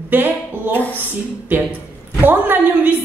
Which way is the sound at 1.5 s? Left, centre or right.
Right.